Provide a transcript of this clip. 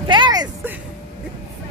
Paris!